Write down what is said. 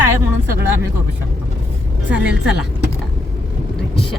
आहे म्हणून सगळं आम्ही करू शकतो. चालेल, चला. रिक्षा.